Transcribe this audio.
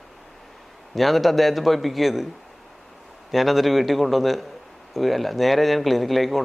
ഞാൻ എന്നിട്ട് അദ്ദേഹത്തെ പോയി പിക്ക് ചെയ്ത്, ഞാൻ എന്നിട്ട് വീട്ടിൽ കൊണ്ടുവന്ന്, അല്ല, നേരെ ഞാൻ ക്ലിനിക്കിലേക്ക്.